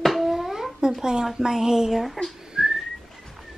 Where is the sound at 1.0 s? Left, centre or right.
Centre.